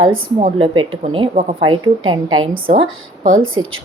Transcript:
Pulse మోడ్లో పెట్టుకుని ఒక 5 to 10 times pulse.